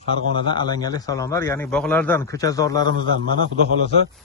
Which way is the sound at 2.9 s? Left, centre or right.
Right.